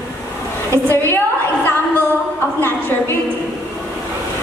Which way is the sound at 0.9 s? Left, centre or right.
Left.